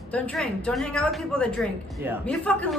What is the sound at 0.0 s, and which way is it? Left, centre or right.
A woman's voice, centre.